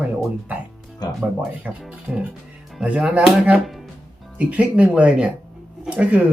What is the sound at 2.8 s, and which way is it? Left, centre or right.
Speech, centre.